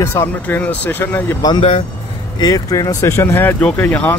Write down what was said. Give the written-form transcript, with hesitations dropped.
ये सामने train station है, ये बंद है। एक ट्रेन स्टेशन है जो कि यहाँ।